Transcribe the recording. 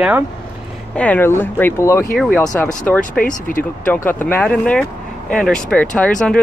Down. And right below here, we also have a storage space if you don't got the mat in there, and our spare tires under.